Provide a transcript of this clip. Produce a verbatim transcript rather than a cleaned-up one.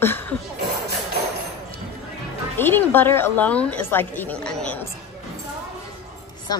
Eating butter alone is like eating onions. Some.